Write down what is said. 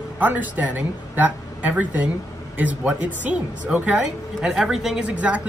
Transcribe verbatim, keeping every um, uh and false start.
Understanding that everything is what it seems, okay? And everything is exactly